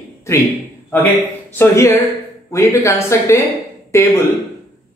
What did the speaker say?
3. Okay, so here we need to construct a table.